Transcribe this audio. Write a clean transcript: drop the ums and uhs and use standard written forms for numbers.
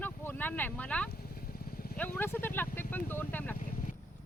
होणार नाही. मला एवढंसं तर लागते, पण दोन टाइम लागते.